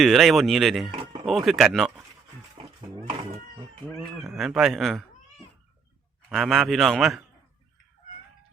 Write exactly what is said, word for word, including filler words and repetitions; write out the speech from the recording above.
อะไรบนนี้เลยนี่โอ้คือกัดเนาะ หันไปเออ มามาพี่น้องมา